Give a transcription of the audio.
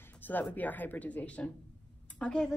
So that would be our hybridization. Okay,